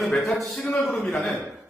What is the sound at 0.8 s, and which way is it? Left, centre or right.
Speech, centre.